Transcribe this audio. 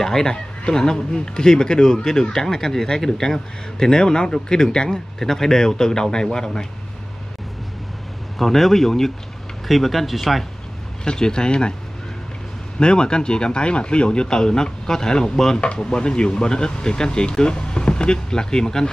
Chải đây, tức là nó khi mà cái đường trắng này, các anh chị thấy cái đường trắng không? Thì nếu mà nó cái đường trắng thì nó phải đều từ đầu này qua đầu này. Còn nếu ví dụ như khi mà các anh chị xoay, các anh chị thấy thế này, nếu mà các anh chị cảm thấy mà ví dụ như từ nó có thể là một bên nó nhiều, một bên nó ít, thì các anh chị cứ thứ nhất là khi mà các anh